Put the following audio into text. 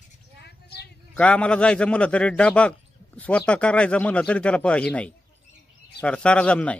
कामाला जायचं म्हणलं तरी डबा स्वतः करायचा म्हणलं तरी त्याला ही नाही, सारा जम नाही.